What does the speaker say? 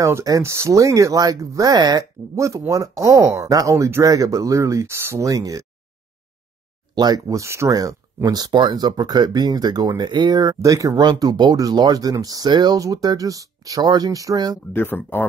And sling it like that with one arm. Not only drag it, but literally sling it. Like with strength. When Spartans uppercut beings, they go in the air. They can run through boulders larger than themselves with their just charging strength. Different arm.